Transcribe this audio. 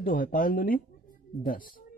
2 है, 5 दूनी 10।